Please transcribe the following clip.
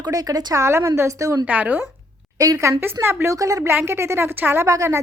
కూడా ఇక్కడ చాలా మంది వస్తూ ఉంటారు. ఇక్కడ కనిపిస్తున్న blue colour blanket అయితే నాకు చాలా బాగా.